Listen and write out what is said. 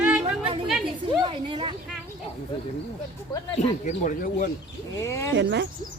ลอตเตอรี่ที่ซื้อไว้นี่ละ เห็นหมดเลยอ้วน เห็นไหม